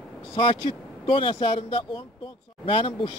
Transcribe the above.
Sakit Don əsərində onun don mənim bu.